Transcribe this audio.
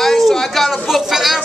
So I got a book for